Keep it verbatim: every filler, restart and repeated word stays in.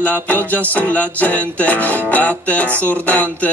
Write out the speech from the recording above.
La pioggia sulla gente batte assordante.